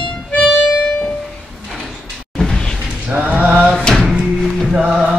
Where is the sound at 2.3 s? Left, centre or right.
Centre.